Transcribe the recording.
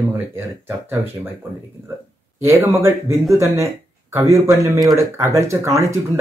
മാധ്യമങ്ങളിൽ ഏറെ ചർച്ചാ വിഷയമായി കൊണ്ടിരിക്കുന്നത്. ഏകമകൾ ബിന്ദു തന്നെ കവിയൂർ പൊന്നമ്മയോട് അകൽച്ച കാണിച്ചിട്ടുണ്ട്.